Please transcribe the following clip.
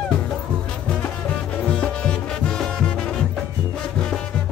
(no speech)